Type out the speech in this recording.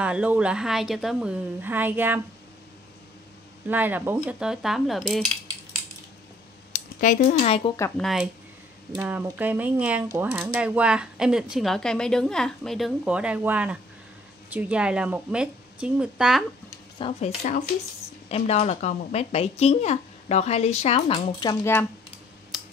Lưu là 2 cho tới 12 gram, lai là 4 cho tới 8 lb. Cây thứ hai của cặp này là một cây máy ngang của hãng Daiwa, em xin lỗi, cây máy đứng ha, máy đứng của Daiwa nè. Chiều dài là 1m98, 6,6 feet, em đo là còn 1m79 nha, đọt 2 ly 6, nặng 100 g.